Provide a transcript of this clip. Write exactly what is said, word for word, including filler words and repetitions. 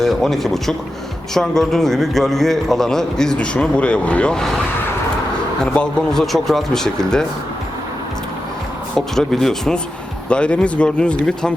on iki buçuk. Şu an gördüğünüz gibi gölge alanı iz düşümü buraya vuruyor. Yani balkonunuza çok rahat bir şekilde oturabiliyorsunuz. Dairemiz gördüğünüz gibi tam